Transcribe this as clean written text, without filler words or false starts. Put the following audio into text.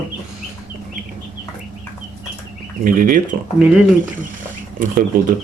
Мілілітру? Мілілітру. Ну, хай буде.